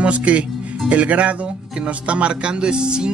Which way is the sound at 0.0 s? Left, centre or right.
Right.